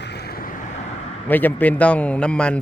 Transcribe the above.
ไม่จำเป็นต้องน้ำมัน